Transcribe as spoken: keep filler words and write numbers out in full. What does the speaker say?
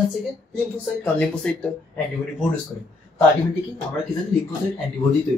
হচ্ছে কি লিম্ফোসাইট, কারণ লিম্ফোসাইট তো অ্যান্টিবডি প্রডিউস করে। তো আলটিমেটলি কি আমরা কি জানি, লিম্ফোসাইট অ্যান্টিবডি তৈরি।